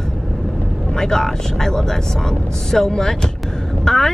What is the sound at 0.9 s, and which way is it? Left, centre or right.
Vehicle, centre.